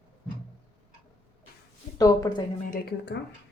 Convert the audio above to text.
Top എടുത്ത് അതിന്റെ മേലേക്ക് വെക്കാം.